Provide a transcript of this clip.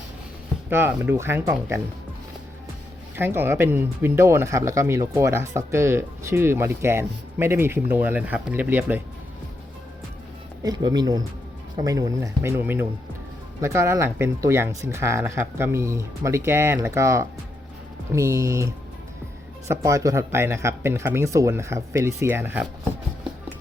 ก็มาดูข้างกล่องกัน ข้างกล่องก็เป็น Windows นะครับ แล้วก็มีโลโก้ Darkstalkers ชื่อมอริแกน ไม่ได้มีพิมพ์นูนอะไรนะครับ เป็นเรียบๆเลย เอ๊ะหรือว่ามีนูน ก็ไม่นูนนะไม่นูนไม่นูน แล้วก็ด้านหลังเป็นตัวอย่างสินค้านะครับ ก็มีมอริแกน แล้วก็มี spoil ตัวถัดไปนะครับ เป็น coming soon นะครับเฟลิเซียนะครับ